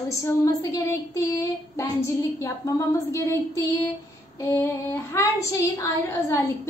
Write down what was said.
Çalışılması gerektiği, bencillik yapmamamız gerektiği, her şeyin ayrı özellik.